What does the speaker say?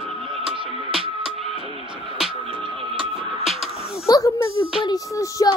Welcome everybody to the show.